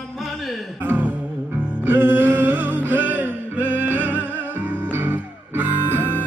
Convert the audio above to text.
Money. Oh, baby.